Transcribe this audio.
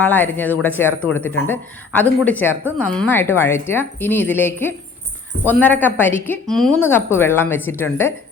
അരിഞ്ഞത് കൂടെ ചേർത്ത് കൊടുത്തിട്ടുണ്ട്. അതും കൂടി ചേർത്ത് നന്നായിട്ട് വഴറ്റുക. ഇനി ഇതിലേക്ക് 1.5 കപ്പ് അരിക്ക് 3 കപ്പ് വെള്ളം വെച്ചിട്ടുണ്ട്.